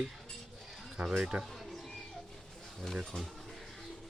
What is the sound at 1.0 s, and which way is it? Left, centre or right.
Speech, right.